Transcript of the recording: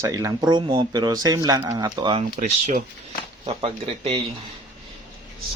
Sa ilang promo, pero same lang ang ato ang presyo sa pag-retail.